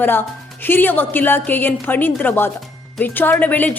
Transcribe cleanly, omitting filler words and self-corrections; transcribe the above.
ಪರ ಹಿರಿಯ ವಕೀಲ ಕೆಎನ್ ಫಣೀಂದ್ರ ವಾದ. ವಿಚಾರಣೆ ವೇಳೆ.